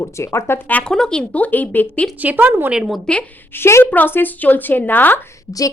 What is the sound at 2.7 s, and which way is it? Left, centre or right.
Speech, centre.